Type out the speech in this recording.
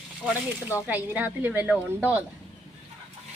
കുടഞ്ഞിട്ട് നോക്കാം ഇതിനകത്തിൽ വല്ലതും ഉണ്ടോന്ന്.